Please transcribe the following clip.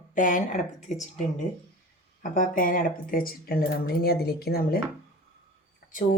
Pan അടുപ്പത്ത് വെച്ചിട്ടുണ്ട്. അപ്പോൾ ആ പാൻ അടുപ്പത്ത് വെച്ചിട്ടുണ്ട്. നമ്മൾ ഇനി അതിലേക്ക് നമ്മൾ